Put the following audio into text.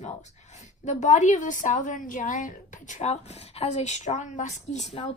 Smells. The body of the southern giant petrel has a strong musky smell.